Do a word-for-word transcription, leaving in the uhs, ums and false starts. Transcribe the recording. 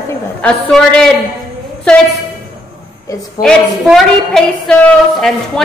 Assorted. So it's It's forty. It's forty pesos and twenty.